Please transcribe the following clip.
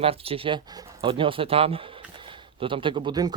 Martwcie się, odniosę tam, do tamtego budynku.